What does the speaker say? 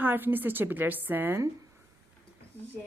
Harfini seçebilirsin. J.